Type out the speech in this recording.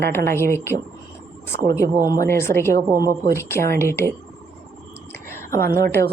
ഉണ്ടാക്കി വെക്കും സ്കൂളിലേക്ക് പോകുമ്പോൾ, നഴ്സറിക്കൊക്കെ പോകുമ്പോൾ പൊരിക്കാൻ വേണ്ടിയിട്ട്. അപ്പോൾ അന്ന് തൊട്ടേ.